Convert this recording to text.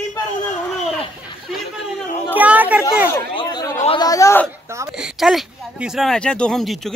क्या करते हैं? चल। तीसरा मैच है, दो हम जीत चुके।